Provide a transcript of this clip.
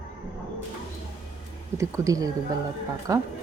ಇದು ಕುದೀಲಿ, ಇದು ಬೆಲ್ಲದ ಪಾಕ.